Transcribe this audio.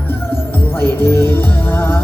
ช่วยเดชา